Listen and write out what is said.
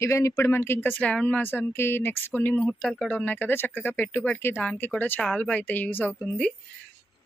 Even ఇప్పుడు మనకి ఇంకా శ్రావణ మాసానికి నెక్స్ట్ కొన్ని ముహూర్తాలు కూడా ఉన్నాయి కదా, చక్కగా పెట్టుబడికి దానికి కూడా చాలా బాగా అయితే యూజ్ అవుతుంది.